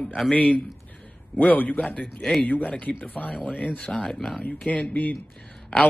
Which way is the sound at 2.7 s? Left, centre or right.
Left.